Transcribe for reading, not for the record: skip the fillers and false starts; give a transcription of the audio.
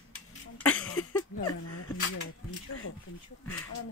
Давай, она не делает ничего, бабка, ничего.